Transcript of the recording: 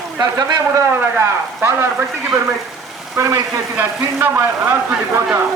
தற்சமயம் முதலாவதாக பாலார்பட்டிக்கு பெருமை சேர்த்தின சின்ன ராஸ்குடி கோட்டா.